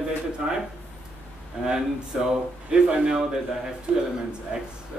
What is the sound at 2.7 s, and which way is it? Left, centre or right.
Speech, right.